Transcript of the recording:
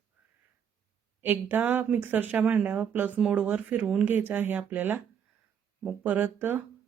एकदा मिक्सरच्या भांड्यावर प्लस मोडवर फिरवून घ्यायचं आहे आपल्याला. मग परत.